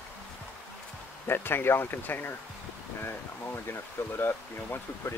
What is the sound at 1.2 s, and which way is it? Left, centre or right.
Speech, left.